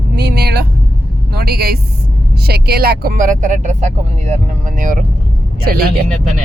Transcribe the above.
ನೀನ್ ಹೇಳು. ನೋಡಿ ಗೈಸ್, ಶೆಕೆಲ್ ಹಾಕೊಂಬರೋ ಥರ ಡ್ರೆಸ್ ಹಾಕೊಂಬಂದಿದ್ದಾರೆ ನಮ್ಮ ಮನೆಯವರು ಚಳಿಗೆ. ನೀನೆ ತಾನೆ.